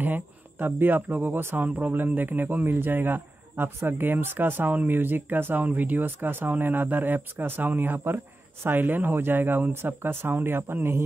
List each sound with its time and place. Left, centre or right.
0.0 s speech: right
1.6 s speech: right